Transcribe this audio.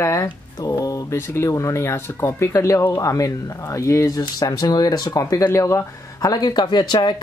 है। तो बेसिकली उन्होंने यहाँ से कॉपी कर लिया होगा, I mean ये जो सैमसंग वगैरह से कॉपी कर लिया होगा। हालांकि काफ़ी अच्छा है।